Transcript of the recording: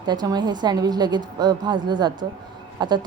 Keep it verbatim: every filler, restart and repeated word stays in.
त्याच्यामुळे हे सँडविच लगेच भाजलं जातं. आता.